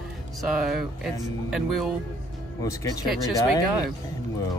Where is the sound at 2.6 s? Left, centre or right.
Centre.